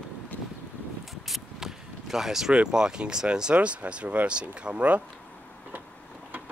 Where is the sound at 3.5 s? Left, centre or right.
Right.